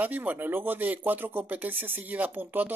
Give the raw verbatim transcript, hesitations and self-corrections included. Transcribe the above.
Y bueno, luego de cuatro competencias seguidas puntuando,